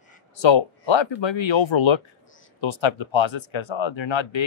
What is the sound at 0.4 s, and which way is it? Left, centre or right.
Speech, left.